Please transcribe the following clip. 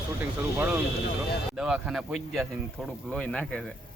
Shooting શરૂ પાડવાનું છે મિત્રો. દવાખાને પહોંચી ગયા છે ને થોડુંક લોહી નાખે છે.